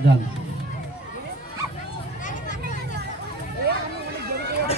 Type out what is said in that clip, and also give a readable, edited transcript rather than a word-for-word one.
যান।